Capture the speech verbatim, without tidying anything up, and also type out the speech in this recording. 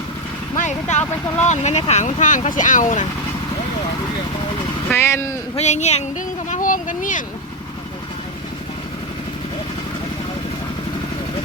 ไม่เขาจะเอาไปสลอนไว้ในขางทางเขาสิเอานะ ให้อันพญายเงียงดึงเข้ามาโฮมกันเมี่ยน